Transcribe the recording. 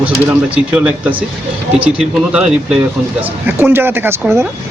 বছর ধরে আমরা চিঠিও লিখতেছি, এই চিঠির কোনো তারা রিপ্লাই এখন দিতেছে না। কোন জায়গাতে কাজ করে তারা?